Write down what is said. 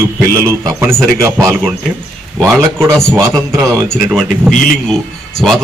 పిల్లలు తప్పనిసరిగా పాల్గొంటే వాళ్ళకు కూడా స్వాతంత్రం వచ్చినటువంటి ఫీలింగు.